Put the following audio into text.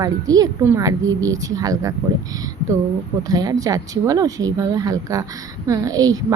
বাড়িতেই একটু মার দিয়ে দিয়েছি হালকা করে। তো কোথায় আর যাচ্ছি বলো, সেইভাবে হালকা এই।